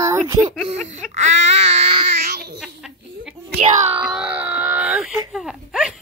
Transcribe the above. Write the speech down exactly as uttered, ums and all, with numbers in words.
I joke.